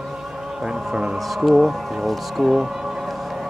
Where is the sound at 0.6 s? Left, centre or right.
Centre.